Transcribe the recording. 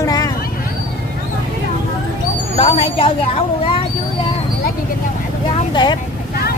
Nè. Đoạn này chờ gạo rồi ra chưa ra. Ra không kịp.